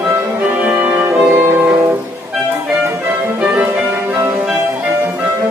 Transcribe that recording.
(no speech)